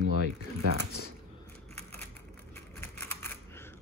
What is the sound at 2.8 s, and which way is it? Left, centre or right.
Typewriter, centre.